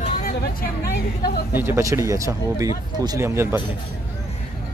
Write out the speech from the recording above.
नीचे बछड़ी है। अच्छा, वो भी पूछ लिया अमजद भाई ने।